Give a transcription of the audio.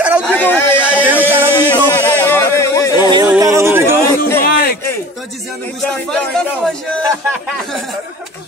Canal do Digão. Tem no canal do Digão. Tem no canal do Digão. Tô dizendo, Gustavo tá forjando.